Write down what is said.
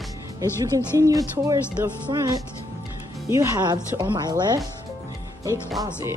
As you continue towards the front, you have on my left a closet.